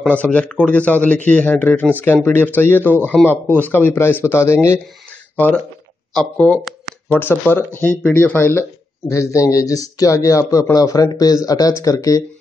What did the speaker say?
अपना subject code के साथ लिखिए। Hand written scan PDF चाहिए तो हम आपको उसका भी प्राइस बता देंगे और आपको व्हाट्सएप पर ही PDF file भेज देंगे, जिसके आगे आप अपना front page attach करके।